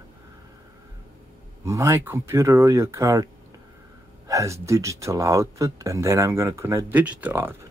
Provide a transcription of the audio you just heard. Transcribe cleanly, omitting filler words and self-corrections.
My computer audio card has digital output, and then I'm gonna connect digital output.